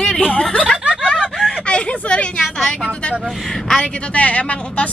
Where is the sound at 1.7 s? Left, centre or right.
Left.